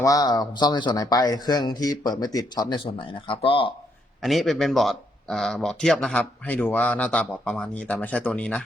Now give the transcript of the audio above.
ว่าผมซ่อมในส่วนไหนไปเครื่องที่เปิดไม่ติดช็อตในส่วนไหนนะครับ ก็อันนี้เป็นบอร์ดเทียบนะครับ ให้ดูว่าหน้าตาบอร์ดประมาณนี้แต่ไม่ใช่ตัวนี้นะ